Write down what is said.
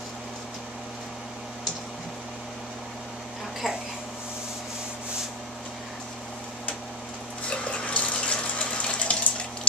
Okay.